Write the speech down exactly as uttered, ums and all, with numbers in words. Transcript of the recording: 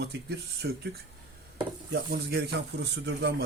Bir söktük. Yapmanız gereken prosedürden.